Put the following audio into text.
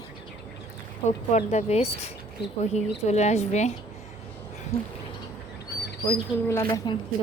Hope for the best, পখি চলে আসবে। পখি ফুলগুলো দেখেন।